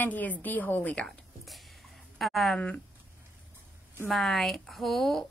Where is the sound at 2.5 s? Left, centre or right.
Centre.